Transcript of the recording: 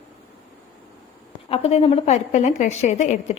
അപ്പോൾ ഇത് നമ്മുടെ പരിപ്പെല്ലാം ക്രഷ് ചെയ്ത് എടുത്തിട്ടുണ്ട്.